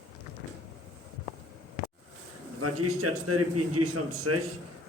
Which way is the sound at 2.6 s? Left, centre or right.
Right.